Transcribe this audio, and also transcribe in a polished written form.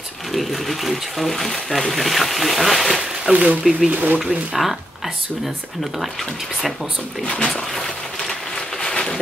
It's really, really beautiful. I'm very, very happy with that. I will be reordering that as soon as another like 20% or something comes off.